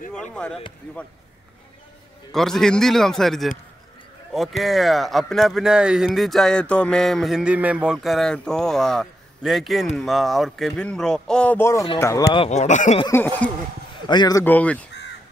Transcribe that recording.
കുറച്ച് ഹിന്ദിയിൽ സംസാരിച്ച്. ओके, अपना अपना हिंदी चाहिए तो मैं हिंदी में बोल कर आए तो लेकिन और केबिन ब्रो ओ बोल। തള്ളാ പോടാ. അതിനടുത്ത് ഗോകുൽ.